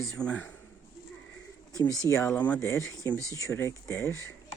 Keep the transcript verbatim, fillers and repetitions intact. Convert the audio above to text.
Biz buna. Kimisi yağlama der, kimisi çörek der.